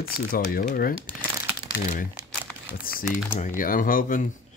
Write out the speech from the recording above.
It's all yellow, right? Anyway, let's see what I get. I'm hoping.